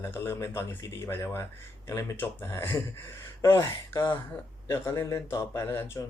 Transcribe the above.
แล้วก็เริ่มเล่นตอนนี้ซีดีไปแต่ว่ายังเล่นไม่จบนะฮะ เอ้ยก็เดี๋ยวก็เล่นเล่นต่อไปแล้วกันช่วง